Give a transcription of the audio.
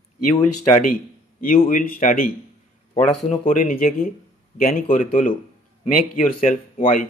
You will study. You will study. পড়াশুনো করে নিজেকে জ্ঞানী করে তোলো। Make yourself wise.